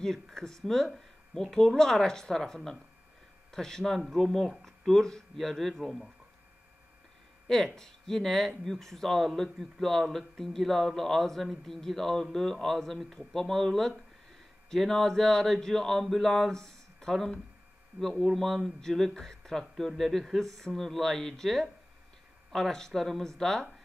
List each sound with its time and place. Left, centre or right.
0.0 s speech: centre
7.4 s speech: centre